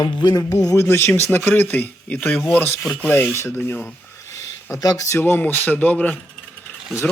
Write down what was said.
Він був, видно, чимось накритий, і той ворс приклеївся до нього. А так в цілому все добре.